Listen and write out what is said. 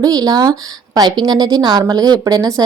ఇలా పైపింగ్ అనేది నార్మల్గా ఎప్పుడైనా సరే.